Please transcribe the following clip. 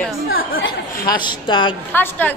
Hashtag. Hashtag.